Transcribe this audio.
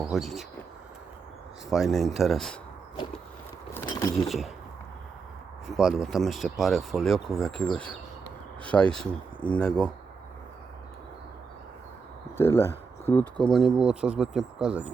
Chodzić. Fajny interes. Widzicie, wpadło tam jeszcze parę folioków jakiegoś szajsu innego. Tyle. Krótko, bo nie było co zbytnio pokazać.